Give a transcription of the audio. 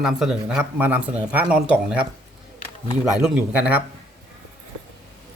นำเสนอนะครับ มานำเสนอพระนอนกล่องนะครับ มีอยู่หลายรุ่นอยู่เหมือนกันนะครับ